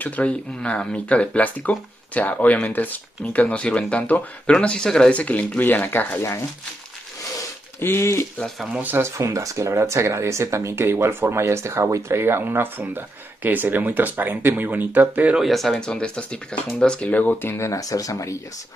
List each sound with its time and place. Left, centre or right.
0.0 s speech: centre
7.8 s speech: left
8.8 s speech: right
9.2 s speech: right
15.3 s speech: centre
15.8 s speech: centre; by 18.4 s left